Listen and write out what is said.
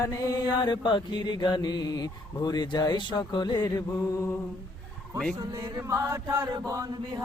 আর পাখির গানে ভরে যায় সকলের বুক। মেঘলের মাঠার বন।